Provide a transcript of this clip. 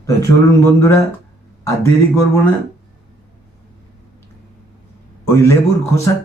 তো চলুন বন্ধুরা, আর দেরি করব না। ওই লেবুর খোসার।